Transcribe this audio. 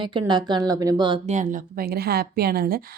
ഒക്കെ ഉണ്ടാക്കുകയാണല്ലോ, പിന്നെ ബർത്ത്ഡേ ആണല്ലോ, അപ്പോൾ ഭയങ്കര ഹാപ്പിയാണ് ആൾ.